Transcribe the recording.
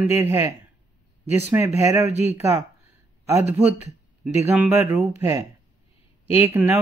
मंदिर है जिसमें भैरव जी का अद्भुत दिगंबर रूप है। एक नव।